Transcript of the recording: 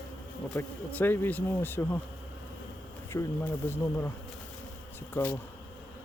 Отак, оцей візьму ось його. Чого він в мене без номера? Цікаво.